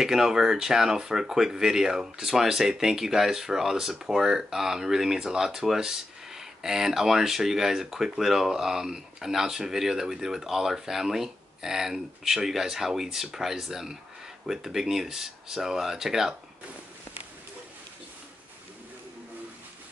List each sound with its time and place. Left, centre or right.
0.0 s speech: centre